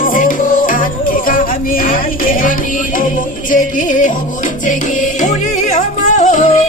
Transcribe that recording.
안개감이 어분재기 우리 어머.